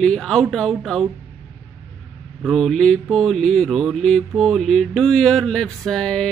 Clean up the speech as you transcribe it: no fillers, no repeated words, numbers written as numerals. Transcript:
Out, out, out. Roly poly, roly poly, do your left side.